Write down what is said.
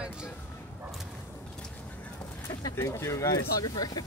Thank you, guys. Photographer.